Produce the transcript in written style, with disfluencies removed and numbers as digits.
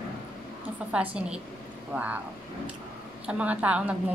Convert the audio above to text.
Nafa-fascinate. Wow. Sa mga taong.